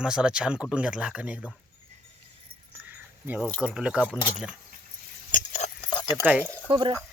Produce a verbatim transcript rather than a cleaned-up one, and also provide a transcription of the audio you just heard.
मसाला छान कुटून घेतला हाकाने एकदम. हे बघ, करटुले कापून घेतले. त्यात काय आहे? खोबरं.